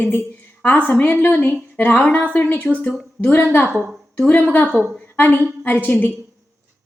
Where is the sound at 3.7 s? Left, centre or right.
Centre.